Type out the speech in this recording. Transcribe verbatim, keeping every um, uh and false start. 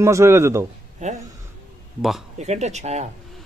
মাস হয়ে গেছে তো। হ্যাঁ। বাহ। এখানটা ছায়া।